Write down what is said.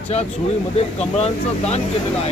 च्या झोळीमध्ये कमळांचं दान केलेलं आहे.